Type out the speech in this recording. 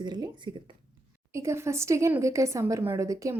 ಇದರಲ್ಲಿ ಸಿಗುತ್ತೆ. ಈಗ ಫಸ್ಟಿಗೆ ನುಗ್ಗೆಕಾಯಿ ಸಾಂಬಾರು ಮಾಡೋದಕ್ಕೆ.